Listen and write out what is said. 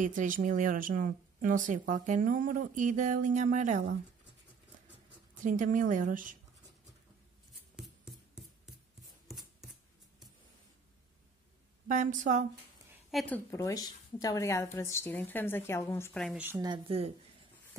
3 mil euros, não sei qualquer número, e da linha amarela, 30 mil euros. Bem, pessoal, é tudo por hoje. Muito obrigada por assistirem. Tivemos aqui alguns prémios na de